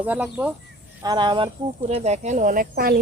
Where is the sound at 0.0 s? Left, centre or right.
Centre.